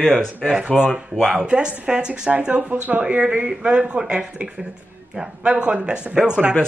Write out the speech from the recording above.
Serieus, echt gewoon wauw. Beste fans, ik zei het ook volgens mij al eerder. We hebben gewoon echt, ik vind het, ja, we hebben gewoon de beste fans. We hebben gewoon de beste.